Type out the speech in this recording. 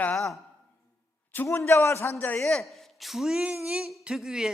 죽은 자와 산 자의 주인이 되기 위해.